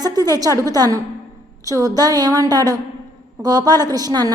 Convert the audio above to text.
ఆసక్తి తెచ్చి అడుగుతాను, చూద్దాం ఏమంటాడో గోపాలకృష్ణ అన్నాడు.